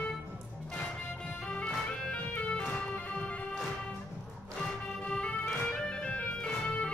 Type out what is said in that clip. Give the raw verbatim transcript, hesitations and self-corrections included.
(no speech)